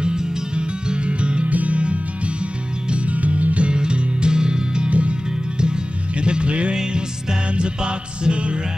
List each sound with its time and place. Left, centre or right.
0.0 s music: right
1.5 s music: right
3.1 s music: right
3.7 s music: right
4.8 s music: right
5.6 s music: right